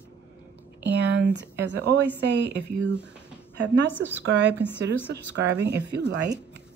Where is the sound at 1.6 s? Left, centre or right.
Right.